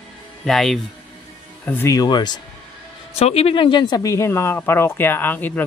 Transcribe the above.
Live viewers. So, ibig lang dyan sabihin, mga kaparokya, ang Eat Bulaga.